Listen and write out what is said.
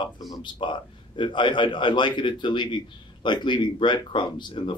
Optimum spot. I liken it to leaving breadcrumbs in the